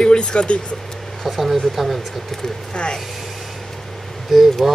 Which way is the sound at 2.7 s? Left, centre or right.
Left.